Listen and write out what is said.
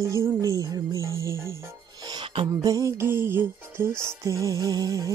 You near me, I'm begging you to stay.